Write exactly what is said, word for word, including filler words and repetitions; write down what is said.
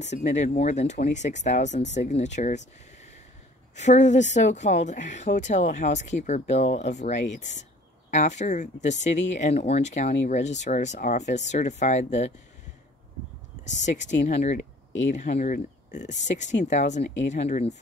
Submitted more than twenty-six thousand signatures for the so-called Hotel Housekeeper Bill of Rights. After the city and Orange County Registrar's Office certified the sixteen hundred eight hundred sixteen thousand eight hundred.